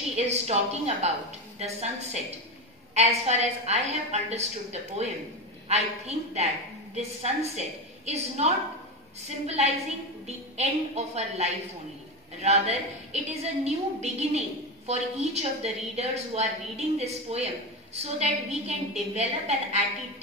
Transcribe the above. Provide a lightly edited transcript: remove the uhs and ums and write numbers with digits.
She is talking about the sunset. As far as I have understood the poem, I think that this sunset is not symbolizing the end of her life only. Rather, it is a new beginning for each of the readers who are reading this poem, so that we can develop an attitude.